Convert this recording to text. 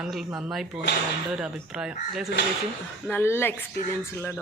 നന്നായി പോകുന്നതാണ് എന്റെ ഒരു അഭിപ്രായം, അല്ലേ സുധി ചേച്ചി? നല്ല എക്സ്പീരിയൻസ് ഉള്ള.